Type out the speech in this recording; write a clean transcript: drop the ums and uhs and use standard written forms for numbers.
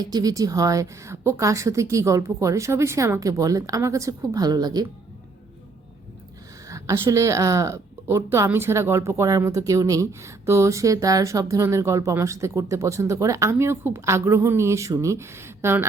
Activity হয়, ও কার সাথে কী গল্প করে, সবই সে আমাকে বলে। আমার কাছে খুব ভালো লাগে। আসলে ওর তো আমি ছাড়া গল্প করার মতো কেউ নেই, তো সে তার সব ধরনের গল্প আমার সাথে করতে পছন্দ করে। আমিও খুব আগ্রহ নিয়ে শুনি, কারণ।